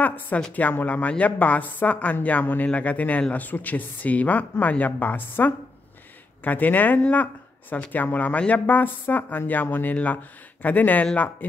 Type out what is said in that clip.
Saltiamo la maglia bassa, andiamo nella catenella successiva, maglia bassa, catenella, saltiamo la maglia bassa, andiamo nella catenella e